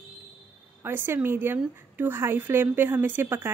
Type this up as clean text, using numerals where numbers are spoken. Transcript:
और इसे medium to high flame पे हम इसे पकाएं।